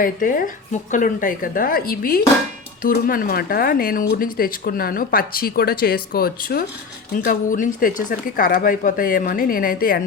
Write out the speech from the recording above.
అయితే ముక్కలు ఉంటాయి కదా, ఇవి తురుము అనమాట. నేను ఊరి నుంచి తెచ్చుకున్నాను. పచ్చి కూడా చేసుకోవచ్చు. ఇంకా ఊరి నుంచి తెచ్చేసరికి ఖరాబ్ అయిపోతాయేమో అని నేనైతే.